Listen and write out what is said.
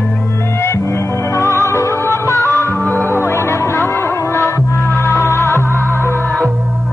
បងជួបបងមួយនៅក្នុងលោក។